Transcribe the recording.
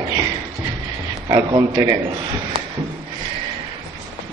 Al contenedor.